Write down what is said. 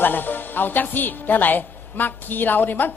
บัดนี้ เอาจังซี่ จังไหน มักขี้เหล้านี่มัน